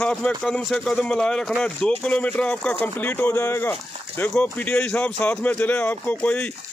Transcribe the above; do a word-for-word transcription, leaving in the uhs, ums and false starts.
साथ में कदम से कदम मिलाए रखना है। दो किलोमीटर आपका कंप्लीट हो जाएगा। देखो P T I साहब साथ में चले, आपको कोई।